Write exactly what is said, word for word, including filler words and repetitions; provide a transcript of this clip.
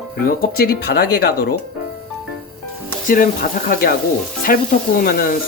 그리고 껍질이 바닥에 가도록 껍질은 바삭하게 하고 살부터 구우면은.